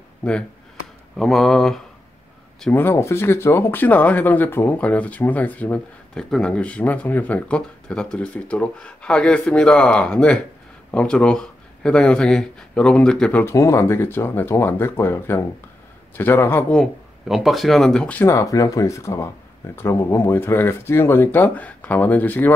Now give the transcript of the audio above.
네, 아마 질문사항 없으시겠죠? 혹시나 해당 제품 관련해서 질문사항 있으시면 댓글 남겨주시면 성심성의껏 대답드릴 수 있도록 하겠습니다. 네, 아무쪼록 해당 영상이 여러분들께 별 도움은 안 되겠죠? 네, 도움 안 될 거예요. 그냥 제 자랑하고 언박싱 하는데 혹시나 불량품이 있을까봐, 네, 그런 부분 모니터링해서 찍은 거니까 감안해 주시기 바랍니다.